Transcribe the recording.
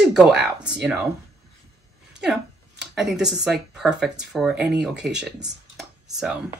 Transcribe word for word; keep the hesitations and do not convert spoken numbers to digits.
To go out, you know, you know, I think this is like perfect for any occasions. So.